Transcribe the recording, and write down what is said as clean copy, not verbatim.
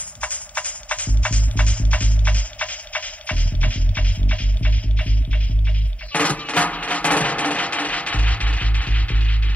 (no speech)